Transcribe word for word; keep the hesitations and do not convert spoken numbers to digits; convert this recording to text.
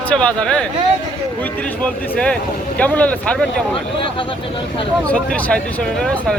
হচ্ছে বাজারে পঁয়ত্রিশ বলতিছে, কেমন হলে ছাড়বেন? কেমন হলে? ছত্রিশ সাঁত্রিশ হলে।